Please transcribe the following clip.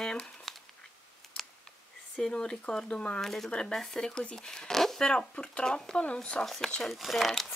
Se non ricordo male dovrebbe essere così, però purtroppo non so se c'è il prezzo.